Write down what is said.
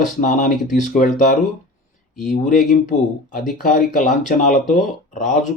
స్నానానికి తీసుకువెళ్తారు. ఈ ఊరేగింపు అధికారిక లాంఛనాలతో రాజు.